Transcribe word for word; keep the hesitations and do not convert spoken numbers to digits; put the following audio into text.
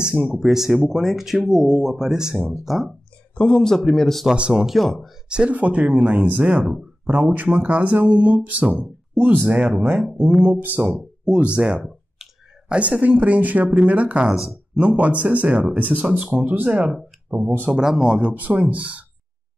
Cinco. Perceba o conectivo ou aparecendo, tá? Então vamos à primeira situação aqui, ó. Se ele for terminar em zero, para a última casa é uma opção. O zero, né? Uma opção. O zero. Aí você vem preencher a primeira casa. Não pode ser zero. Aí você só desconta o zero. Então vão sobrar nove opções.